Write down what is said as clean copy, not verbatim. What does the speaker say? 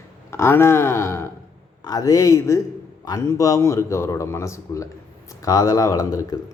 ஆனால் அதே இது அன்பாகவும் இருக்குது அவரோட மனசுக்குள்ளே, காதலாக வளர்ந்துருக்குது.